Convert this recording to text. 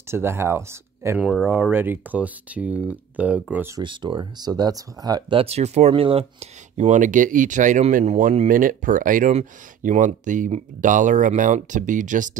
To the house, and we're already close to the grocery store. So that's your formula. You want to get each item in 1 minute per item. You want the dollar amount to be just